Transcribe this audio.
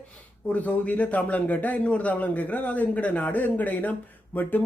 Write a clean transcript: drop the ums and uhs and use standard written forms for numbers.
ஒரு தொகுதியில் தமிழன் கேட்டால் இன்னொரு தமிழன் கேட்கிறார், அது எங்கட நாடு எங்கட இனம் மட்டும்.